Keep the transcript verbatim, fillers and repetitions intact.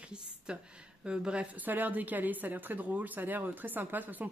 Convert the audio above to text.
Christ. Euh, bref, ça a l'air décalé, ça a l'air très drôle, ça a l'air euh, très sympa. De toute façon,